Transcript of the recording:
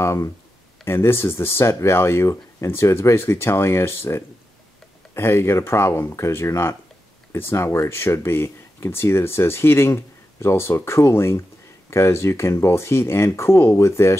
And this is the set value, and so it's basically telling us that, hey, you got a problem because it's not where it should be. You can see that it says heating. There's also cooling, because you can both heat and cool with this.